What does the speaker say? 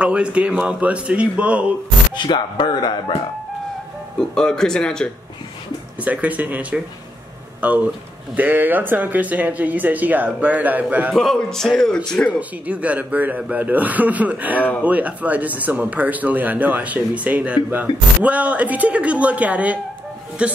Oh, it's Game On Buster. He bold. She got bird eyebrow. Kristen Hancher. Is that Kristen Hancher? Oh, dang. I'm telling Kristen Hancher you said she got a bird eyebrow. Bro, chill, chill. She do got a bird eyebrow, though. Wait, I feel like this is someone personally I know I shouldn't be saying that about. Well, if you take a good look at it, the